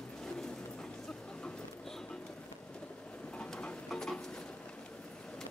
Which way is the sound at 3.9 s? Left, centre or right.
Centre.